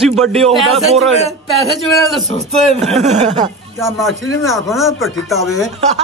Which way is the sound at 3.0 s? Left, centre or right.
Centre.